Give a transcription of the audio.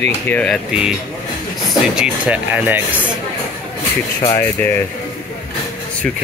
Here at the Tsujita Annex to try their Tsuke